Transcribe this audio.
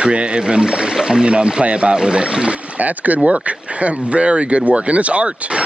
Creative and you know, and play about with it. That's good work. Very good work. And it's art.